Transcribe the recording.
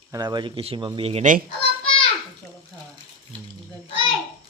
અને આ બાજુ કિશન મમ્મી કે નહીં. ચલો ખાવા.